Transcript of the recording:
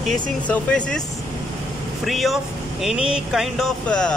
Casing surface is free of any kind of